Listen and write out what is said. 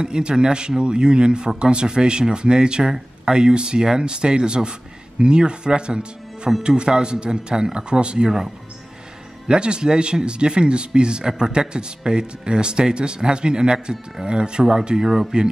International Union for Conservation of Nature, IUCN, status of near threatened from 2010 across Europe. Legislation is giving the species a protected status and has been enacted throughout the European